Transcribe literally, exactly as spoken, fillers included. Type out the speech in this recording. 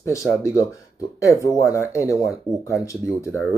Special big up to everyone or anyone who contributed.